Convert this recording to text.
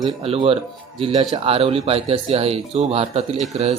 अलवर जिल्ह्याच्या आरवली पायथ्याशी आहे, जो भारतातील एक रहस्य.